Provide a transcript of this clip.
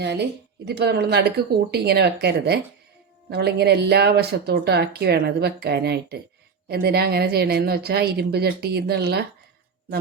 ഇതിപ്പോൾ നമ്മൾ നടുക്ക് കൂട്ടി ഇങ്ങനെ വെക്കരുതേ, നമ്മളിങ്ങനെ എല്ലാ വശത്തോട്ടും ആക്കി വേണം ഇത് വെക്കാനായിട്ട്. എന്തിനാ അങ്ങനെ ചെയ്യണതെന്ന് വെച്ചാൽ ഇരുമ്പ് ചട്ടിയിൽ നിന്നുള്ള.